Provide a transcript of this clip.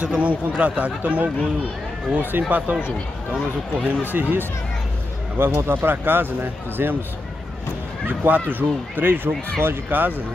Você tomou um contra-ataque, tomou o gol ou você empatar o jogo. Então nós corremos esse risco. Agora voltar para casa, né? Fizemos de 4 jogos, 3 jogos fora de casa, né?